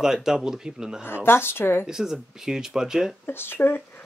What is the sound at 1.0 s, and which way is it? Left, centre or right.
Speech, left.